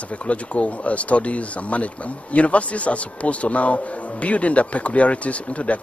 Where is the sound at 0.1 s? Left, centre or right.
Left.